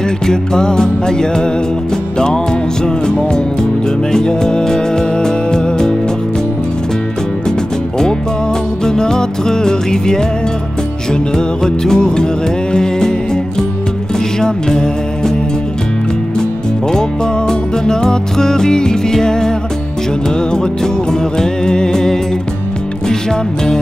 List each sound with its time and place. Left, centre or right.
0.3 s music: centre
8.8 s music: centre
14.4 s music: centre
16.9 s music: centre